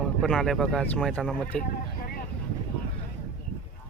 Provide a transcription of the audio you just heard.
पण आलाय बघा आज मैदानामध्ये.